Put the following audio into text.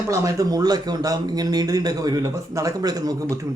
അതിനകത്ത് മുള്ളൊക്കെ ഉണ്ടാകും, ഇങ്ങനെ നീണ്ടു നീണ്ടൊക്കെ വരുമല്ലോ. അപ്പോൾ നടക്കുമ്പോഴൊക്കെ നമുക്ക് ബുദ്ധിമുട്ട്.